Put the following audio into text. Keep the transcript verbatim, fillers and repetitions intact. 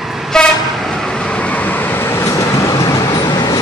(no speech)